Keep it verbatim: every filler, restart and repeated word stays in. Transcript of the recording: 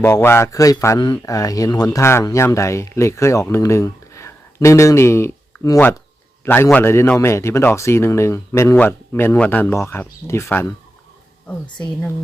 บอกว่าเคยฝันเอ่อเห็นหนทางย่ามใดเลขเคยออกหนึ่งหนึ่ง หนึ่งหนึ่งนี่งวดหลายงวดเลยเด้เนาะแม่ที่มันออกสี่หนึ่งหนึ่งแม่นงวดแม่นงวดนั่นบ่ครับ ที่ฝัน เออสี่หนึ่ง.